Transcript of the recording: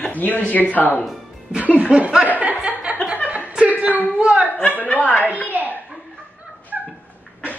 Use your tongue. What? To do what? Open wide. Eat it.